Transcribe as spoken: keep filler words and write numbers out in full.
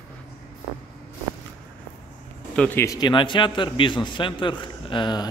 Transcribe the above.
Тут есть кинотеатр, бизнес-центр, э,